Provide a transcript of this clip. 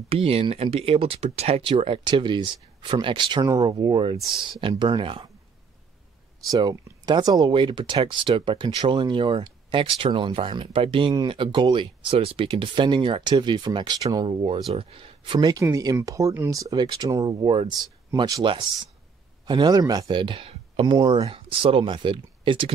Be in and be able to protect your activities from external rewards and burnout. So that's all a way to protect Stoke by controlling your external environment, by being a goalie, so to speak, and defending your activity from external rewards, or for making the importance of external rewards much less. Another method, a more subtle method, is to